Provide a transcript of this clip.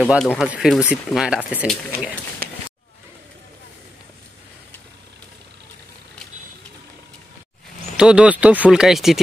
बाद वहाँ से फिर उसी रास्ते से निकलेंगे। तो दोस्तों पुल का स्थिति।